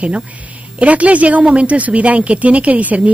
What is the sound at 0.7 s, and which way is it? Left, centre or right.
Speech, right.